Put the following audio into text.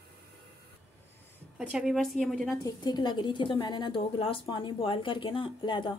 अच्छा भी बस ये मुझे ना थिक थिक लग रही थी, तो मैंने ना 2 गिलास पानी बॉयल करके ना अलहदा।